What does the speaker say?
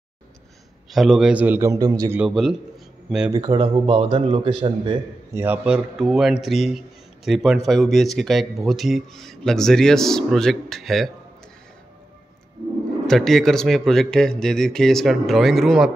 Hello guys, welcome to MG Global. मैं अभी खड़ा हूँ बावधन लोकेशन पे। यहाँ पर 2 and 3, 3.5 BHK का एक बहुत ही लग्जरियस प्रोजेक्ट है। 30 एकर्स में ये प्रोजेक्ट है। ये देखिए इसका ड्राइंग रूम। आप।